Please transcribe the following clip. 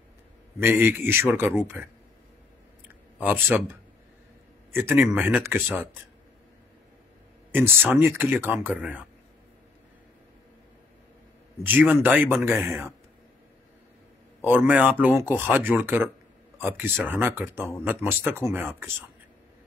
में एक ईश्वर का रूप है। आप सब इतनी मेहनत के साथ इंसानियत के लिए काम कर रहे हैं, आप जीवनदायी बन गए हैं आप, और मैं आप लोगों को हाथ जोड़कर आपकी सराहना करता हूं, नतमस्तक हूं मैं आपके सामने।